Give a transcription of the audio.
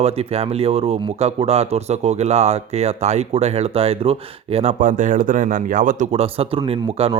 ಫ್ಯಾಮಿಲಿಯವರು ಮುಖ ಕೂಡ ತೋರ್ಸೋಕೆ ಹೋಗಿಲ್ಲ. ಆಕೆಯ ತಾಯಿ ಕೂಡ ಹೇಳ್ತಾ ಇದ್ರು, ಏನಪ್ಪ ಅಂತ ಹೇಳಿದ್ರೆ, ನಾನು ಯಾವತ್ತೂ ಕೂಡ ಸತ್ರು ನಿನ್ನ ಮುಖ.